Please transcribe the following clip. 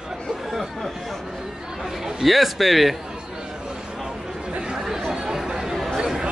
Yes, baby!